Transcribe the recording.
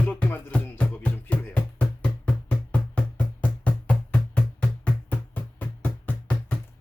부드럽게 만들어주는 작업이 좀 필요해요.